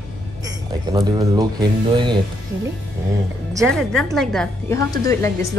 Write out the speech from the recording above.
I cannot even look him doing it. Really? Jared, not like that. You have to do it like this.